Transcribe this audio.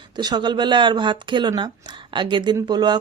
তো সকালবেলা আর ভাত খেলো না, আগের দিন পোলোয়া।